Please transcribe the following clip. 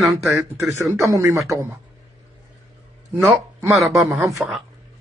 Intéressé nta mo mi matoma. Non, maraba ma han faga.